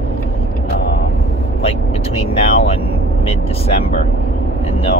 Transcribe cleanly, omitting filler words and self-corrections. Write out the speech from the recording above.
Like between now and mid-December, and they'll